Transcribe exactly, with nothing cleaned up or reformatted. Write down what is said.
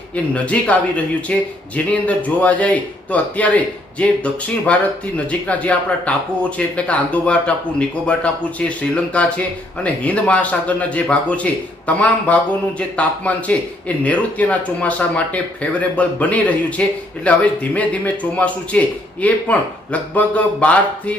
એ નજીક આવી રહ્યું છે. જેની અંદર જોવા જાય તો અત્યારે જે દક્ષિણ ભારતથી નજીકના જે આપણા ટાપુઓ છે, એટલે કે આંદામાન ટાપુ, નિકોબાર ટાપુ છે, શ્રીલંકા છે અને હિન્દ મહાસાગરના જે ભાગો છે, તમામ ભાગોનું જે તાપમાન છે એ નૈઋત્યના ચોમાસા માટે ફેવરેબલ બની રહ્યું છે. એટલે હવે ધીમે ધીમે ચોમાસું છે એ પણ લગભગ બારથી